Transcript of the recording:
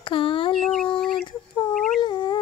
காலம் அது போல.